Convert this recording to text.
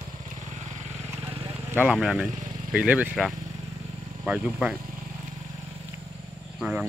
दा लामाया नै गैले बेस्रा बायजोब्बाय। नायलां।